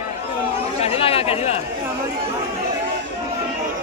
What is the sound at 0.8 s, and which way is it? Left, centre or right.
Speech, centre.